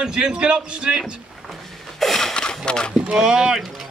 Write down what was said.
James, get up straight. Right.